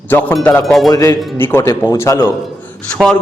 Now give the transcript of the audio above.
যখন তারা কবরের নিকটে পৌঁছালো, স্বর্গ।